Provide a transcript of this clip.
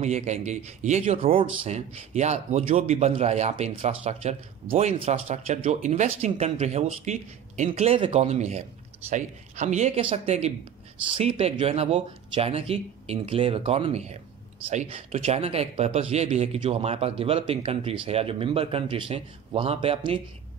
ये कहेंगे ये जो रोड्स हैं या वो जो भी बन रहा है यहाँ पे इंफ्रास्ट्रक्चर, वो इंफ्रास्ट्रक्चर जो इन्वेस्टिंग कंट्री है उसकी इनक्लेव इकोनॉमी है, सही। हम ये कह सकते हैं कि सीपेक जो है ना वो चाइना की इनक्लेव इकोनॉमी है, सही। तो चाइना का एक पर्पस ये भी है कि जो हमारे पास डेवलपिंग कंट्रीज है या जो मेंबर कंट्रीज हैं वहाँ पे अपनी